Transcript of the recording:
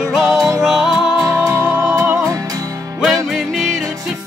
All wrong when we needed to.